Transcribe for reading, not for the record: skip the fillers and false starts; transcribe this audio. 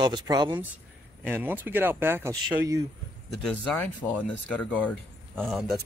Solve his problems. And once we get out back, I'll show you the design flaw in this gutter guard that's